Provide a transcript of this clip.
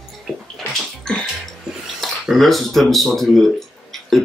Unless you tell me something.